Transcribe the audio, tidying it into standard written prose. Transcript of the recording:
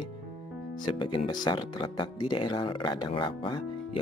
Sebagian besar terletak di daerah ladang lava.